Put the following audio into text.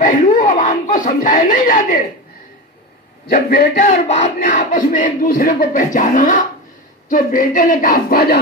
पहलू अवाम को समझाए नहीं जाते। जब बेटे और बाप ने आपस में एक दूसरे को पहचाना तो बेटे ने कहा अब्बा जान।